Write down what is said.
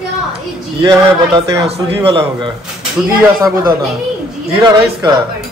ये है, बताते हैं, सूजी वाला होगा, सूजी या साबूदाना, जीरा राइस का।